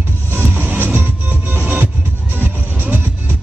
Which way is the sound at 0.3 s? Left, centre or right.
Right.